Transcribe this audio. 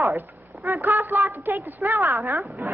It costs a lot to take the smell out, huh?